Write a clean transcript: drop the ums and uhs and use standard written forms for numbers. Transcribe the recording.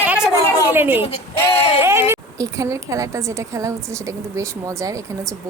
একসাথে মিলে নি। এখানের খেলাটা যেটা খেলা হচ্ছে সেটা কিন্তু বেশ মজার। এখানে হচ্ছে।